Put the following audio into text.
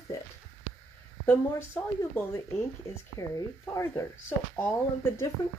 It. The more soluble the ink is carried farther. So all of the different